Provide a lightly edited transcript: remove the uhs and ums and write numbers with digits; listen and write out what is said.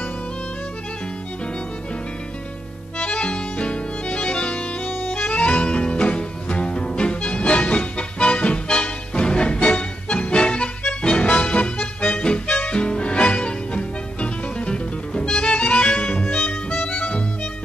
(no speech)